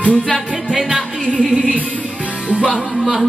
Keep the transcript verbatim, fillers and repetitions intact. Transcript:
ふざけてないワンマン。